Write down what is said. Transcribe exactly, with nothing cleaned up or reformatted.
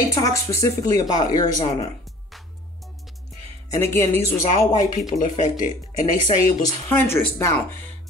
They talk specifically about Arizona. And again, these was all white people affected. And they say it was hundreds. Now,